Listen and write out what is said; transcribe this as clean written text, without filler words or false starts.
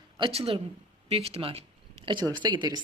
Açılır büyük ihtimal. Açılırsa gideriz.